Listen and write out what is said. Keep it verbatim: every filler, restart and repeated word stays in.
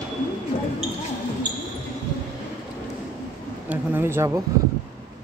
এখন আমি যাব।